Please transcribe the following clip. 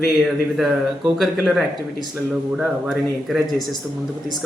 వివిధ కోకరిక్యులర్ యాక్టివిటీస్లలో కూడా వారిని ఎంకరేజ్ చేసేస్తూ ముందుకు.